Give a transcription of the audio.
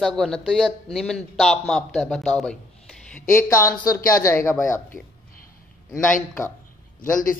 घनत्व या निम्न ताप मापता है? बताओ भाई, एक का आंसर क्या जाएगा भाई आपके नाइन्थ का, जल्दी।